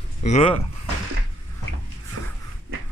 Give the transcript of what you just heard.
鹅。